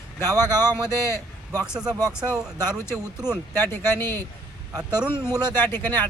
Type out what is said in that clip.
गावागावामध्ये बॉक्सचं box दारूचे उतरून त्या ठिकाणी तरुण मुलं त्या ठिकाणी.